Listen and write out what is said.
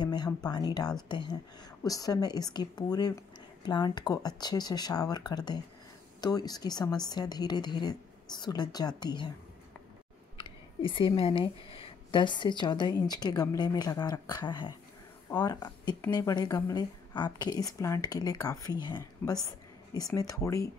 में हम पानी डालते हैं उस समय इसकी पूरे प्लांट को अच्छे से शावर कर दें तो इसकी समस्या धीरे धीरे सुलझ जाती है। इसे मैंने 10 से 14 इंच के गमले में लगा रखा है और इतने बड़े गमले आपके इस प्लांट के लिए काफ़ी हैं। बस इसमें थोड़ी।